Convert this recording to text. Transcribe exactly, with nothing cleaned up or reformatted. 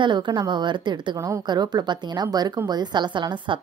அளவுக்கு நம்ம வறுத்து எடுத்துக்கணும். கருவேப்பிலை பார்த்தீங்கன்னா வறுக்கும் போதே சலசலன்னு சத்தம்.